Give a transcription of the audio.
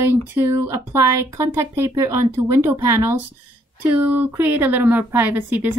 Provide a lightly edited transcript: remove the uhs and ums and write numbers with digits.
Going to apply contact paper onto window panels to create a little more privacy. This